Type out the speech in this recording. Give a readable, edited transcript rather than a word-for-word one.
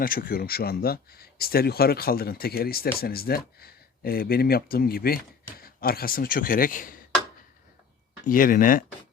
Çöküyorum şu anda. İster yukarı kaldırın tekeri, isterseniz de benim yaptığım gibi arkasını çökerek yerine.